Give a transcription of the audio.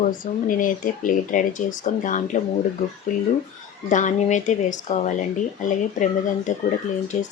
కోసం నేనైతే plate ready చేసుకొని దాంట్లో 3 గుప్పిళ్ళు ధాన్యం అయితే వేసుకోవాలండి. అలాగే ప్రమిదంతా కూడా క్లీన్ చేసి.